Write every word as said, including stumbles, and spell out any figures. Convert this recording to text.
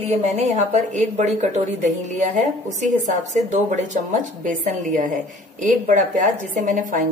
लिए मैंने यहाँ पर एक बड़ी कटोरी दही लिया है, उसी हिसाब से दो बड़े चम्मच बेसन लिया है, एक बड़ा प्याज जिसे मैंने फाइन।